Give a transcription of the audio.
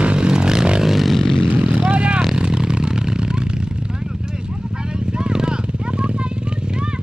Olha!